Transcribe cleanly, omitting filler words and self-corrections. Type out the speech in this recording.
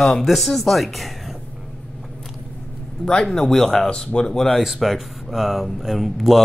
This is like right in the wheelhouse, what I expect and love.